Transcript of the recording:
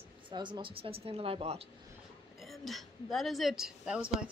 So that was the most expensive thing that I bought. And that is it. That was my